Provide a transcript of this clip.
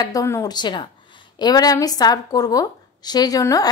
একদম নড়ছে না। এবারে আমি সার্ভ করব, সেই জন্য।